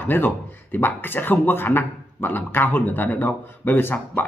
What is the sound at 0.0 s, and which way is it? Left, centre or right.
Speech, left.